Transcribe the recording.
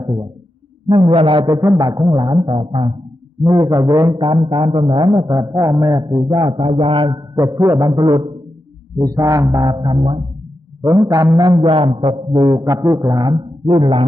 ตัว ไม่มีอะไรเป็นสมบัติของหลานต่อไป นี่ก็เวรกรรมตามสนองตั้งแต่พ่อแม่ปู่ย่าตายายจบเพื่อบรรพบุรุษ ที่สร้างบาปทำไว้ ผลกรรมนั้นย่อมตกอยู่กับลูกหลานรุ่นหลัง